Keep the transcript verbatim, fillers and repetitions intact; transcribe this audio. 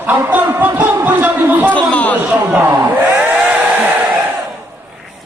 আপনার প্রথম পরিচয় আপনি মুসলমান সন্তান।